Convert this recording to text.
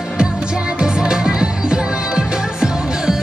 너무 작은 사랑. You make me feel so good.